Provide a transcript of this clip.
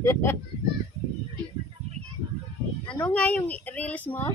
Ano nga yung reels mo?